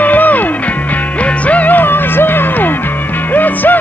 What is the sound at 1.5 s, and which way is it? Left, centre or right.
Music, left.